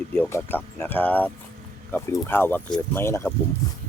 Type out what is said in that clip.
เดียวก็กลับนะครับ ก็ไปดูข้าวว่าเกิดไหมนะครับผม